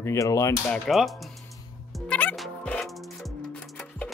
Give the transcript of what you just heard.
We're gonna get her lined back up.